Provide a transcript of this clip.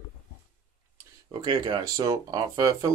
Okay guys, so I've filled